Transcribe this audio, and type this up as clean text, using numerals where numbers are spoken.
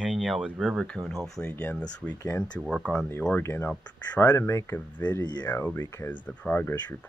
Hanging out with Rivercoon hopefully again this weekend to work on the organ. I'll try to make a video because the progress report.